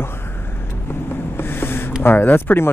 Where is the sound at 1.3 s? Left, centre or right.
Left.